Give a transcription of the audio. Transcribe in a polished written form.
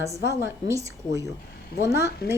Назвала міською. Вона не.